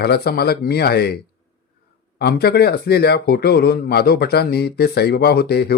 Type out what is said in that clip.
घराचा मालक मी आहे. आमच्याकडे असलेल्या फोटोवरून माधव भटांनी ते साईबाबा होते हे.